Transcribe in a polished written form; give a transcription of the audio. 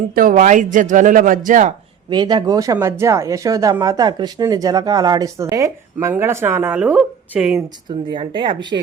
ఎంతో వాయిద్య ధ్వనుల మధ్య, వేదఘోష మధ్య యశోదామాత కృష్ణుని జలకాలాడిస్తుంది, మంగళ స్నానాలు చేయించుతుంది, అంటే అభిషేకం.